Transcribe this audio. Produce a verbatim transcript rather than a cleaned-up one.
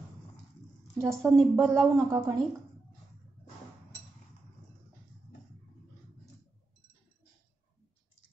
जास्त निब्बर लावू नका कणिक.